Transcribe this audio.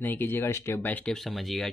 नहीं कीजिएगा, step by step समझिएगा।